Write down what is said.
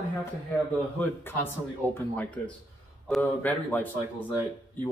Have to have the hood constantly open like this. The battery life cycles that you